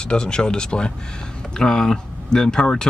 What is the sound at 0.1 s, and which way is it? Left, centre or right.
Speech, centre.